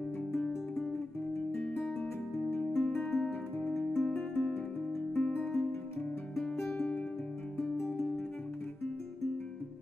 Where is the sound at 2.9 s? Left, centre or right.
Centre.